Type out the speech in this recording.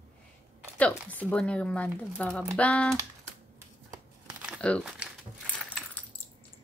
טוב, אז בואו נראה מה הדבר הבא.